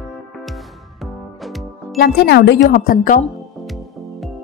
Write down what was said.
Làm thế nào để du học thành công?